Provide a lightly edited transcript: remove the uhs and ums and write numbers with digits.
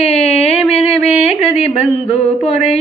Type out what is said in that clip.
ಮೆನೆ ವೇಗದಿ ಬಂದು ಪೊರೆ.